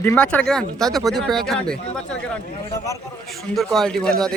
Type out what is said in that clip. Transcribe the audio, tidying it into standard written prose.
ডিম বাচ্চার গ্যারান্টি, তাই তো? প্রদীপ পেয়ার থাকবে। সুন্দর কোয়ালিটি বন্ধুরা।